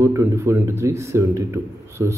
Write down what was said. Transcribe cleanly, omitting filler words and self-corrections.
24 into 3, 72. So